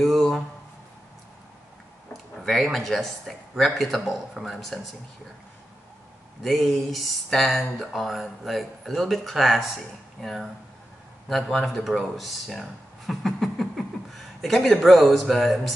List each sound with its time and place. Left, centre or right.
0.0 s a sound: centre
2.3 s speech: centre
6.4 s speech: centre